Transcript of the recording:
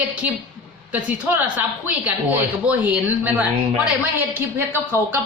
ฮ็ดคลิปก็สิโทรศัพท์คุยกัน โอ้ย เอื้อยก็บ่เห็นแม่นว่า แม่น พอได้มาเฮ็ดคลิปเฮ็ดกับข้าวกับ